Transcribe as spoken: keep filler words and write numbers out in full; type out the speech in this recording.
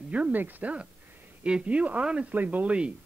You're mixed up. If you honestly believe